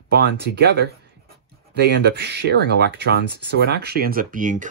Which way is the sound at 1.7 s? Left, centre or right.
Right.